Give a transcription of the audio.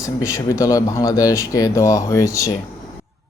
বিশ্ববিদ্যালয় বাংলাদেশকে দেওয়া হয়েছে।